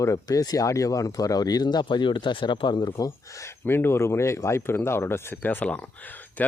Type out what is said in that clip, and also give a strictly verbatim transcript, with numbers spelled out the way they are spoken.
அவர் பேசி ஆடியோவாக அனுப்புவார். அவர் இருந்தால் பதிவு எடுத்தால் சிறப்பாக இருந்திருக்கும். மீண்டும் ஒரு முறை வாய்ப்பு இருந்தால் அவரோட பேசலாம்.